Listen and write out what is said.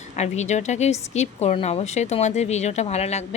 আর ভিডিওটাকে স্কিপ করো না, অবশ্যই তোমাদের ভিডিওটা ভালো লাগবে।